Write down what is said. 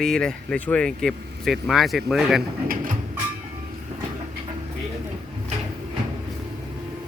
ดีเลย เลยช่วยเก็บเศษไม้เศษมือกัน